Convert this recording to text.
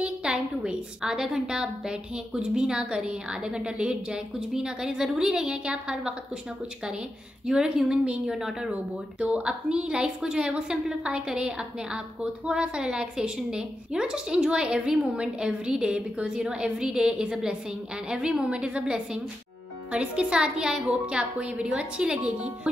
Take time to waste. आधा घंटा बैठें, कुछ भी ना करें, आधा घंटा लेट जाएं, कुछ भी ना करें। ज़रूरी नहीं है कि आप हर वक्त कुछ ना कुछ करें। You are a human being, you are not a robot. तो अपनी लाइफ को जो है वो सिंप्लीफाई करें, अपने आप को थोड़ा सा रिलैक्सेशन दें। Just enjoy every moment every day, because every day is a blessing and every moment is a blessing. और इसके साथ ही I hope कि आपको ये वीडियो अच्छी लगेगी।